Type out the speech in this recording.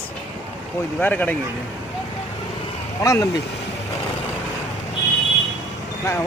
ஓ, இது வேறு கடைங்க இது. வணக்கம் தம்பி. நான்.